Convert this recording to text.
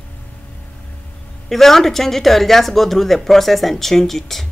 If I want to change it, I will just go through the process and change it.